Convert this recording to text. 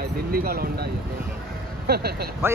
दिल्ली का लौंडा ये। भाई।